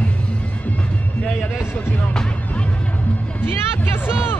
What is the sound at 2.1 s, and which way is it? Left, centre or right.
Music, centre.